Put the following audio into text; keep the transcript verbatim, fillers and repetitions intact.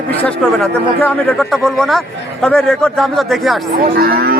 বিশ্বাস করবে না। তো মুখে আমি রেকর্ডটা বলবো না, তবে রেকর্ড আমি তো দেখে আসছি।